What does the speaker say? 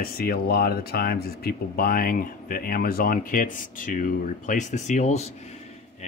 I see a lot of the times is people buying the Amazon kits to replace the seals.